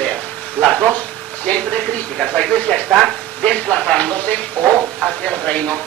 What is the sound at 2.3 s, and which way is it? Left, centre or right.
A man's voice, left.